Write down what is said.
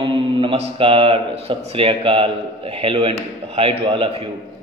Namaskar, Sat Sri Akal, hello and hi to all of you.